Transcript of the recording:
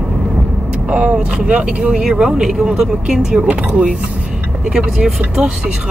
Oh, wat geweldig. Ik wil hier wonen. Ik wil dat mijn kind hier opgroeit. Ik heb het hier fantastisch gehad.